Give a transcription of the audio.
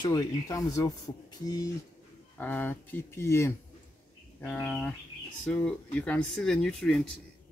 So in terms of ppm, so you can see the nutrient.